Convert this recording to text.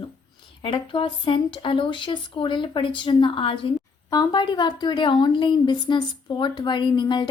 Edathua saint Aloysius സ്കൂളിൽ പഠിച്ചിരുന്ന Alvin Pampady വാർത്തയുടെ online business spot വഴി നിങ്ങളുടെ